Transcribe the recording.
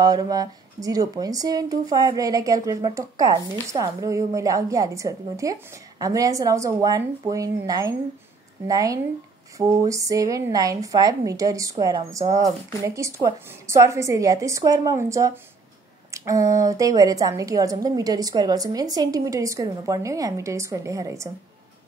पावरमा 0.725। र यसलाई क्यालकुलेटरमा टक्क हालिदिनुहोस् त। हाम्रो यो मैले अघि हालिसकेको थिएँ। हाम्रो एन्सर आउँछ 1.994795 meter square आउँछ, किनकि square surface area त स्क्वायरमा हुन्छ। त्यही भएर चाहिँ हामीले के गर्छौँ त? मिटर स्क्वायर गर्छौँ। यहाँ सेन्टिमिटर स्क्वायर हुनुपर्ने हो, यहाँ मिटर स्क्वायर लेखाएर रहेछ।